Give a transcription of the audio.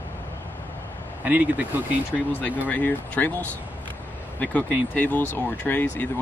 I need to get the cocaine tables that go right here. Trables? The cocaine tables or trays, either one.